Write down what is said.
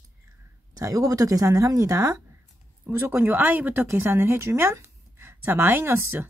자, 요거부터 계산을 합니다. 무조건 요 i부터 계산을 해주면, 자, 마이너스.